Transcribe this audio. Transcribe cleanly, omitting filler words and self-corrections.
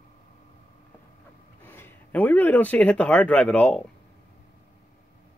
And we really don't see it hit the hard drive at all.